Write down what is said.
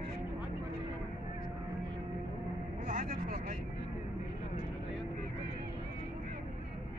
عايز ادخل أغير.